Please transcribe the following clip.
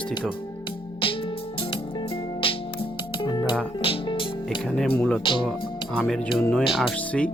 অবস্থিত। আমরা এখানে মূলত আমের জন্যই আসছি।